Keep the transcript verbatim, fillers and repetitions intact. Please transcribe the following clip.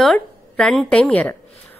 Third, run time error.